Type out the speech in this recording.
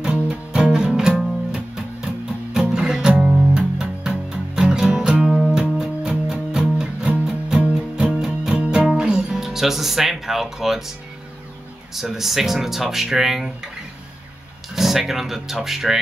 So it's the same power chords. So the 6 on the top string, second on the top string,